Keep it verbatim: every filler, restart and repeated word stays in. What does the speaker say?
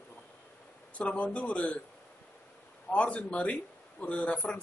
போகிறோம். ஸோ நம்ம வந்து ஒரு ஆரிஜின் மாதிரி ஒரு ரெஃபரன்ஸ்.